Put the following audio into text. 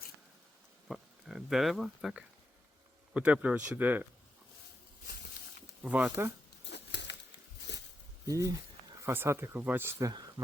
Дерева, так? Утеплювач іде вата. І фасад, як ви бачите,